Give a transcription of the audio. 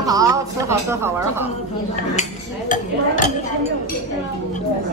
好吃好喝好玩好。